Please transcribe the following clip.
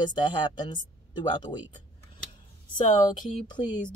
That happens throughout the week. So can you please